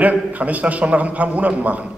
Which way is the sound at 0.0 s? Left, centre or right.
Right.